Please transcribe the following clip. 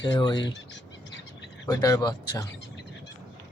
ওইটার বাচ্চা।